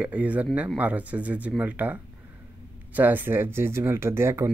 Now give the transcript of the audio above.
User name আর হচ্ছে যে জিমেলটা চাইছে, যে জিমেলটা দিয়ে অ্যাকাউন্ট।